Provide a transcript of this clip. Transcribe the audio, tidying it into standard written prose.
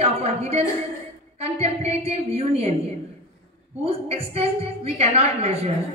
Of a hidden contemplative union whose extent we cannot measure.